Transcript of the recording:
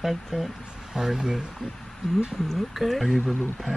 Fake tits. All right, bet. Okay. I gave her a little pat.